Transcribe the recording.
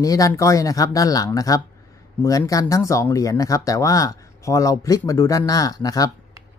นี้ด้านก้อยนะครับ ด้านหลังนะครับ เหมือนกันทั้ง2เหรียญนะครับ แต่ว่าพอเราพลิกมาดูด้านหน้านะครับ